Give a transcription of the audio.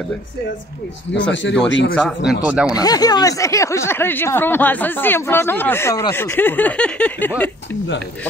Însă dorința întotdeauna. E o meserie ușoară și frumoasă, simplu, nu? Asta vreau să spun. Bă, da.